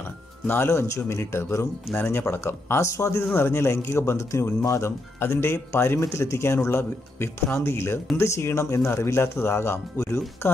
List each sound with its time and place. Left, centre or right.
0.5 s speech: left